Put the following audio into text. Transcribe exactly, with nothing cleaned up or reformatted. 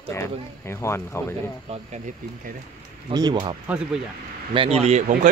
แม่นให้ฮ้อนเข้าไปเลย ตอนการเฮ็ดตีนไก่เด้ มีบ่ครับ เฮาสิบ่อยาก แม่นอีหลีผมเคย